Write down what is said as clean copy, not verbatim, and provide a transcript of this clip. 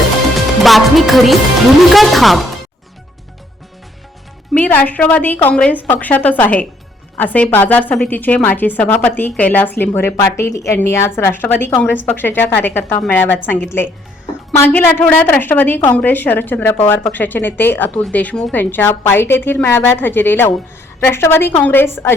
बातमी खरी, भूमिका ठाम. मी राष्ट्रवादी काँग्रेस पक्षातच आहे, असे बाजार समितीचे माजी सभापती कैलास लिंभोरे पाटील यांनी आज राष्ट्रवादी काँग्रेस पक्षाच्या कार्यकर्ता मेळाव्यात सांगितले. मागील आठवड्यात राष्ट्रवादी काँग्रेस शरदचंद्र पवार पक्षाचे नेते अतुल देशमुख यांच्या पाईट येथील मेळाव्यात हजेरी लावून राष्ट्रवादी काँग्रेस.